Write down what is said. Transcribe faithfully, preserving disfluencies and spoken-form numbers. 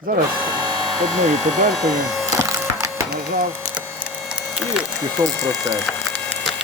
Зараз одною педалькою нажав, і пішов процес.